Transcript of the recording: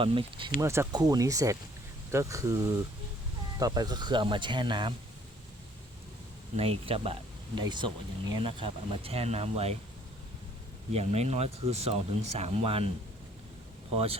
เมื่อสักครู่นี้เสร็จก็คือ ต่อไปก็คือเอามาแช่น้ำ ในกระบะไดโซะอย่างนี้นะครับ เอามาแช่น้ำไว้ อย่างน้อยๆคือ 2-3 วัน พอ